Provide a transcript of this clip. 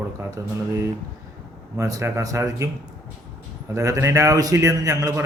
കൊടുക്കാത്തതെന്നുള്ളത് മനസ്സിലാക്കാൻ സാധിക്കും. അദ്ദേഹത്തിന് അതിന്റെ ആവശ്യമില്ലെന്ന് ഞങ്ങൾ.